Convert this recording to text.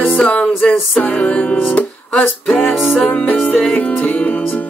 Songs in silence, us pessimistic teens.